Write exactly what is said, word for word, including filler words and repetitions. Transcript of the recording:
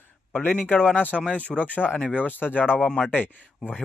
પલ્લી નીકળવાના સમયે સુરક્ષા અને વ્યવસ્થા જાળવવા માટે.